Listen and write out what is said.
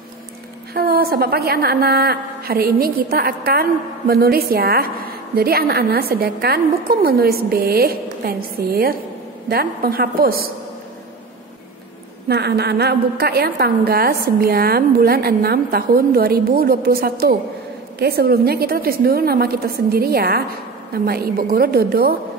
Halo, selamat pagi anak-anak. Hari ini kita akan menulis ya. Jadi anak-anak sediakan buku menulis B, pensil, dan penghapus. Nah, anak-anak buka yang tanggal 9 bulan 6 tahun 2021. Oke, sebelumnya kita tulis dulu nama kita sendiri ya. Nama Ibu Guru Dodo.